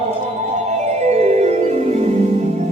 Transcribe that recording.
(no speech)